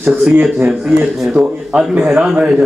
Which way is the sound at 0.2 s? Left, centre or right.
Right.